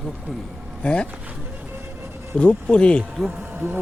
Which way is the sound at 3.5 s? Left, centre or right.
Right.